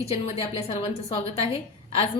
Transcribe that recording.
किचनमध्ये आपल्या सर्वांचं स्वागत आहे. आज